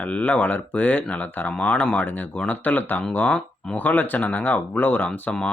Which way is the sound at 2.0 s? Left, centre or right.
Left.